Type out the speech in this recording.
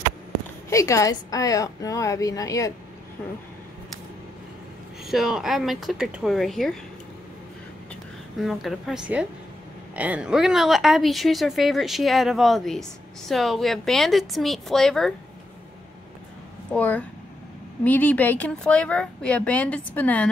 Hey guys, no, Abby, not yet. So I have my clicker toy right here. I'm not gonna press yet. And we're gonna let Abby choose her favorite sheet out of all of these. So we have Bandit's meat flavor or meaty bacon flavor. We have Bandit's banana.